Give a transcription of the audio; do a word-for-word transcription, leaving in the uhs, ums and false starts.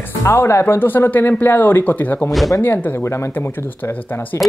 Ahora, de pronto usted no tiene empleador y cotiza como independiente, seguramente muchos de ustedes están así.